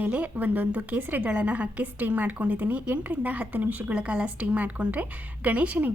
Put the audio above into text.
ಮೇಲೆ ಒಂದೊಂದು ಕೇಸರಿ ದಳನ ಹಾಕಿ ಸ್ಟೀಮ್ ಮಾಡ್ಕೊಂಡಿದ್ದೀನಿ. 8ರಿಂದ 10 ನಿಮಿಷಗಳ ಕಾಲ ಸ್ಟೀಮ್ ಮಾಡಿಕೊಂಡ್ರೆ ಗಣೇಶನಿಗೆ.